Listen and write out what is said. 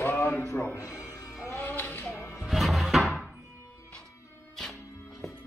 Lot of trouble. Okay.